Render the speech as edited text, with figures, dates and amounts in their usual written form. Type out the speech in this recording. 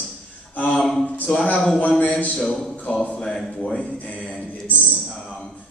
So I have a one-man show called Flag Boy, and it's